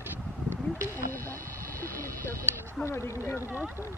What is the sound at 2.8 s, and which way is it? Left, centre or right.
Speech, left.